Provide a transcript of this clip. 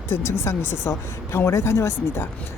같은 증상이 있어서 병원에 다녀왔습니다.